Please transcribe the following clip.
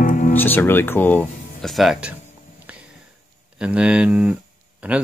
It's just a really cool effect. And then another